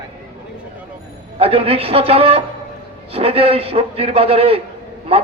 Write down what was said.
একজন রিক্সা চালক, সে যে এই সবজির বাজারে।